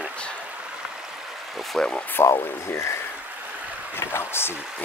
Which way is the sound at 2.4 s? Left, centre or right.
Left.